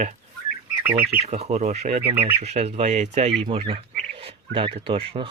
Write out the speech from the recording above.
Квочечка хороша. Я думаю, що ще з два яйця їй можна дати точно.